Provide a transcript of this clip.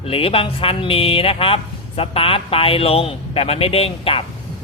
หรือบางคันมีนะครับ สตาร์ทไปลงแต่มันไม่เด้งกลับ